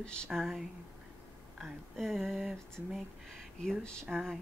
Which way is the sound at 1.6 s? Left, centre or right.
Centre.